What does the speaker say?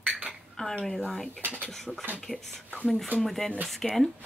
I really like. It just looks like it's coming from within the skin.